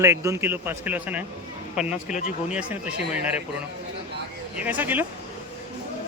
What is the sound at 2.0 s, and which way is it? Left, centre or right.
Speech, left.